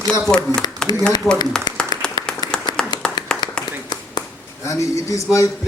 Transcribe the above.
Clap for me, big hand for me. And it is my